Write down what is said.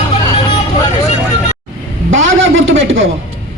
బాగా గుర్తుపెట్టుకో.